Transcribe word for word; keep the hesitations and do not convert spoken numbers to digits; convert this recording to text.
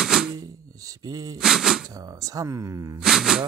십이, 자, 삼 합니다.